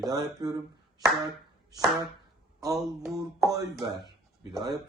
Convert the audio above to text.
Bir daha yapıyorum. Şak, şak, al, vur, koy, ver. Bir daha yap.